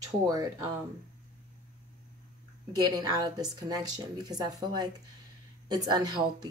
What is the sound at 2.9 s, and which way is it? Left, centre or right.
Speech, centre.